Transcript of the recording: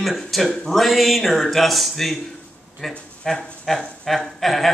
To rain or dust the.